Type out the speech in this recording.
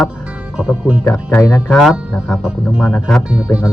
บ ขอบพระคุณจากใจนะครับนะครับขอบคุณมากๆนะครับที่มาเป็นกำ